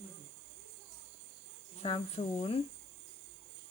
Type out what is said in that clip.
30